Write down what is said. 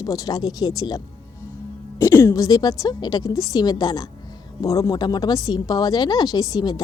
বছর আগে খেয়েছিলাম। বুঝতেই পারছো, এটা কিন্তু সিমের দানা, বড় মোটা মোটা সিম পাওয়া যায় না, সেই সিমের দানা।